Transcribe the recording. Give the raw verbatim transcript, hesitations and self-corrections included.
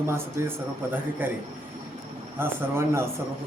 महासभेचे सर्व पदाधिकारी हा सर्वांना सर्व.